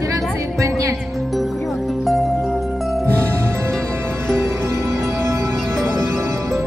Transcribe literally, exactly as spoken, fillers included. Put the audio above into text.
Федерации поднять.